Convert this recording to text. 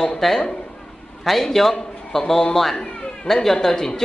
ទៅហើយយកបបោមាត់នឹងយកទៅជញ្ជ